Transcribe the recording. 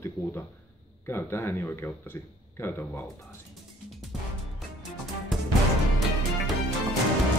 Huhtikuuta. Käytä äänioikeuttasi, käytä valtaasi.